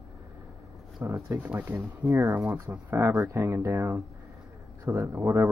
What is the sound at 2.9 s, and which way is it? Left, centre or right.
Speech, right.